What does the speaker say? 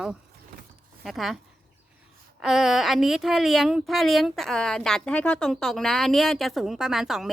นะคะ อันนี้ถ้าเลี้ยงดัดให้เขาตรงๆนะ อันนี้จะสูงประมาณ2 เมตร